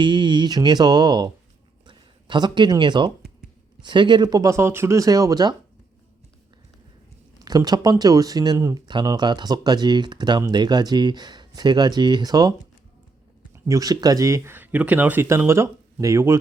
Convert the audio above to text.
이 중에서 다섯 개 중에서 세 개를 뽑아서 줄을 세워보자. 그럼 첫 번째 올 수 있는 단어가 다섯 가지, 그 다음 네 가지, 세 가지 해서 60가지 이렇게 나올 수 있다는 거죠? 네, 요걸.